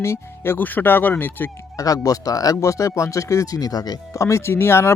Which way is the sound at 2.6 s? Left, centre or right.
Left.